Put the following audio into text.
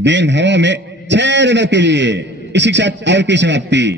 गेंद हवा में 6 रनों के लिए। इसी के साथ ओवर की समाप्ति।